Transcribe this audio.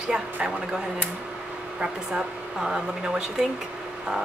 Yeah, I want to go ahead and wrap this up. Let me know what you think.